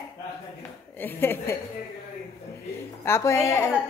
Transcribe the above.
Ah, pues.